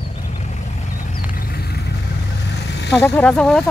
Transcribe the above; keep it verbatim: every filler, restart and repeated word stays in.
माझ्या घराजवळच.